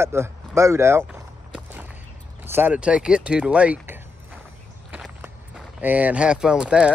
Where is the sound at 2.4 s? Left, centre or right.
Centre.